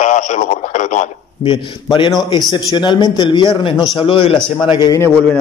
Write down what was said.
Hacerlo por Cajero Automático. Bien, Mariano, excepcionalmente el viernes no se habló de la semana que viene vuelven.